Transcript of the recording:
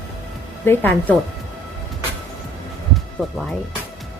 ด้วยการจดไว้